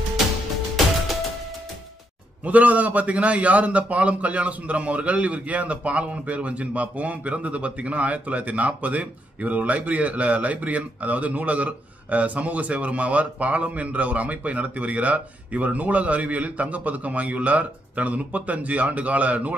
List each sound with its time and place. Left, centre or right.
2.4 s a man's voice: right